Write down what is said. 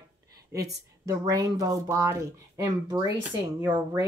It's the rainbow body, embracing your